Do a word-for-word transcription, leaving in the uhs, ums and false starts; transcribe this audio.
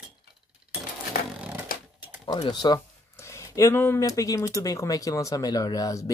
Olha só. Eu não me apeguei muito bem como é que lança melhor as.